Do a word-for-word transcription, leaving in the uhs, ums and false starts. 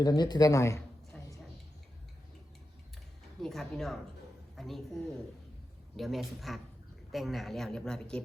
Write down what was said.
ทีละนิดทีละหน่อย ใช่ใช่ นี่ครับพี่น้อง อันนี้คือ เดี๋ยวแม่สุภาพแต่งหน้าแล้วเรียบร้อยไปเก็บ